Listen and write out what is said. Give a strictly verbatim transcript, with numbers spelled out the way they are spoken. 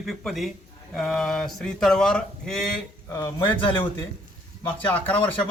लिपिकपदी अ, श्री तळवार हे अ, मयत झाले होते. मागच्या अकरा वर्षापासून.